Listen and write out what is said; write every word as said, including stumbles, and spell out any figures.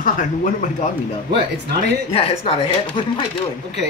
On, what am I talking about? What? It's not a hit? Yeah, it's not a hit. What am I doing? Okay.